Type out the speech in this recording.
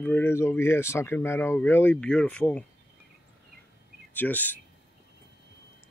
It is over here, Sunken Meadow, really beautiful. Just